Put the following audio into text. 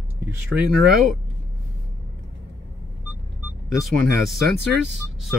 You straighten her out. This one has sensors, so